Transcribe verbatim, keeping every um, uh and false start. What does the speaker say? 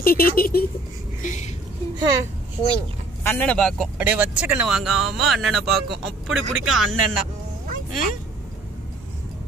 அண்ணனை பார்க்கும், அப்படியே வச்ச கண்ணு வாங்காம அண்ணனை பார்க்கும். அப்படி பிடிக்கும் அண்ணன்னா. ம்.